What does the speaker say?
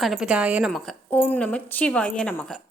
கணபதாய நமக. ஓம் நம சிவாய நமக.